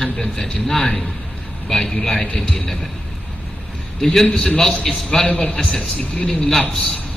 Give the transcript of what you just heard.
139 by July 2011. The university lost its valuable assets, including labs.